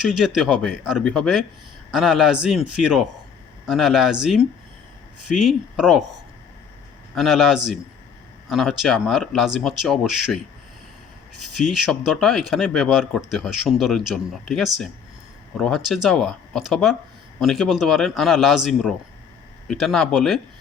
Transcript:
যেতে হবে। আরবি হবে আনা লাজিম ফি রহ, আনা লাজিম ফি রহ। আনা লাজিম, আনা হচ্ছে আমার, লাজিম হচ্ছে অবশ্যই। ফি শব্দটা এখানে ব্যবহার করতে হয় সুন্দরের জন্য, ঠিক আছে। রহ হচ্ছে যাওয়া, অথবা অনেকে বলতে পারেন আনা লাজিম রহ, এটা না বলে।